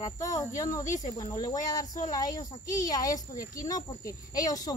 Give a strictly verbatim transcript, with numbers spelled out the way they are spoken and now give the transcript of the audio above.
Todos. Dios no dice, bueno, le voy a dar sol a ellos aquí y a estos de aquí no, porque ellos son.